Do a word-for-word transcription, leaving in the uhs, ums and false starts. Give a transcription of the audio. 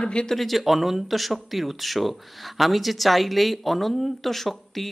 ভেতরে যে অনন্ত শক্তির উৎস, আমি যে চাইলেই অনন্ত শক্তি।